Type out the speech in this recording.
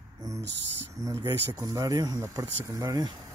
En el gate secundario, en la parte secundaria.